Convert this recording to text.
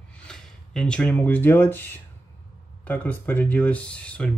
Я ничего не могу сделать. Так распорядилась судьба.